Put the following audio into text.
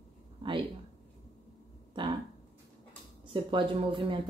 Aí, ó, tá? Você pode movimentar.